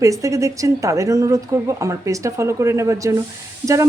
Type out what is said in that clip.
Page থেকে দেখছেন তাদের অনুরোধ করব আমার পেজটা ফলো করে নেবার জন্য। যারা